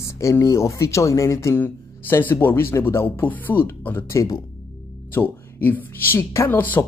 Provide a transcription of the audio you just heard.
Any or feature in anything sensible or reasonable that will put food on the table. So if she cannot